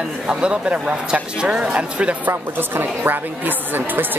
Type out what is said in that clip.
A little bit of rough texture, and through the front we're just kind of grabbing pieces and twisting.